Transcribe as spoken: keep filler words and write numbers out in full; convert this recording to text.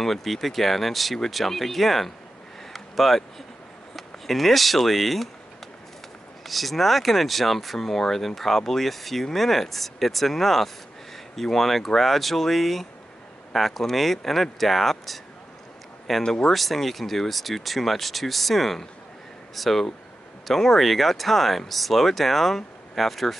Would beep again and she would jump again. But initially, she's not gonna jump for more than probably a few minutes. It's enough. You wanna gradually acclimate and adapt. And the worst thing you can do is do too much too soon. So don't worry, you got time. Slow it down. After a